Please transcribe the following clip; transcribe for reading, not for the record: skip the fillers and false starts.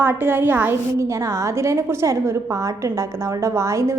പാട്ടുകാരി ആയിരുന്നെങ്കിൽ ഞാൻ ആദിലേനെ കുറിച്ചായിരുന്നു ഒരു പാട്ടുണ്ടാക്കുന്നത്. അവളുടെ വായിന്ന്.